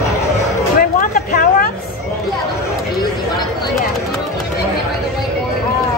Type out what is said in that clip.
Do I want the power-ups? Yeah, the keys you want to collect. Yeah. You don't want to get hit by the white orbs.